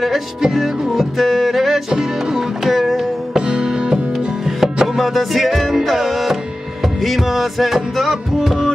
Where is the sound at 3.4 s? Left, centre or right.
Centre.